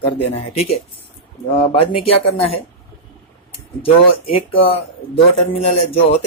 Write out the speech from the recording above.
कर देना है, ठीक है। बाद में क्या करना है, जो एक दो टर्मिनल जो होते।